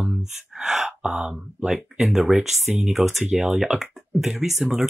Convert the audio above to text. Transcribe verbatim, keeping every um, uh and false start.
Um, like in the rich scene, he goes to Yale. Yeah, okay, very similar.